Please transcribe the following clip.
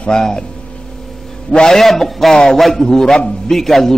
Fan. Wa yabqa wajhu rabbika.